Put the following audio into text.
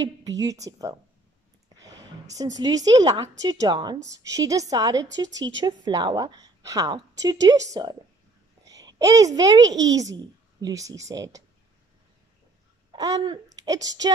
Beautiful. Since Lucy liked to dance, she decided to teach her flower how to do so. "It is very easy," Lucy said. It's